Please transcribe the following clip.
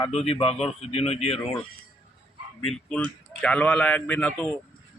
ભાદોથી ભાગોળ સુધીનો જે રોડ બિલકુલ ચાલવા લાયક બી નહોતું.